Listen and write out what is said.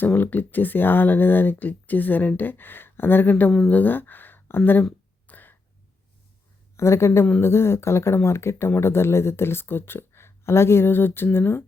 Symbol click చేసి all అనే దాన్ని క్లిక్ చేశారంటే అందరికంటే ముందుగా కలకడ మార్కెట్ టమాటా ధరలు అయితే తెలుసుకోవచ్చు. అలాగే ఈరోజు వచ్చిందను.